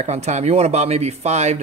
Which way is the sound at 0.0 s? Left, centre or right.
Right.